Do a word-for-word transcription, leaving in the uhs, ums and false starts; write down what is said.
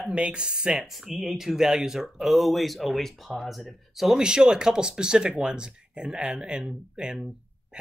Makes sense. E A two values are always, always positive. So let me show a couple specific ones and, and, and, and